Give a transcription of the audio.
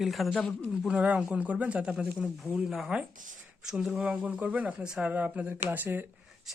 খাতাতে আবার পুনরায় অঙ্কন করবেন, যাতে আপনাদের কোনো ভুল না হয়। সুন্দরভাবে অঙ্কন করবেন। আপনার স্যাররা আপনাদের ক্লাসে।